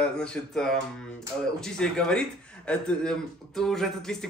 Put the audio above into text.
Значит, учитель говорит, ты уже этот листик.